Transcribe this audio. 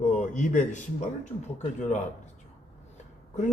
200 신발을 좀 벗겨주라 그랬죠.